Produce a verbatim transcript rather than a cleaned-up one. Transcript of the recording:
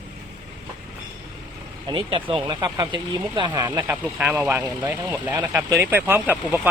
อันนี้จัดส่งนะครับคำชะอีมุกดาหารนะครับ ลูกค้ามาวางเงินไว้ทั้งหมดแล้วนะครับ ตัวนี้ไปพร้อมกับอุปกรณ์